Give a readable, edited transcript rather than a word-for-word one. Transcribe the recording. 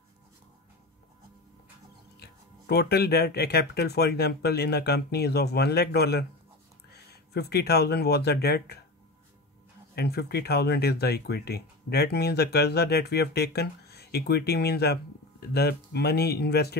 Total debt capital, for example, in a company is of $1 lakh. 50,000 was the debt and 50,000 is the equity. That means the karza that we have taken, equity means the money invested.